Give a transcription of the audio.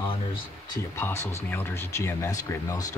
Honors to the apostles and the elders of GMS, Great Millstone.